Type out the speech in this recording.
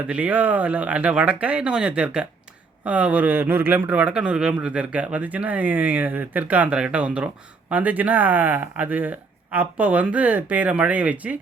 அதுலேயோ இல்லை அந்த வடக்க இன்னும் கொஞ்சம் தெற்க ஒரு 100 கிலோமீட்டர் வடக்க 100 கிலோமீட்டர் தெற்க வந்துச்சுன்னா தெற்கு ஆந்திரா கிட்ட வந்துடும். வந்துச்சுன்னா அது அப்போ வந்து பெய்கிற மழையை வச்சு.